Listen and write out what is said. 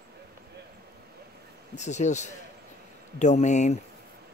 This is his domain.